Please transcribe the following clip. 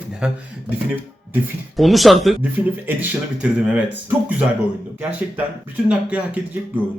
Definitive Konuş artık. Definitive Edition'ı bitirdim, evet. Çok güzel bir oyundu. Gerçekten bütün dakikayı hak edecek bir oyun.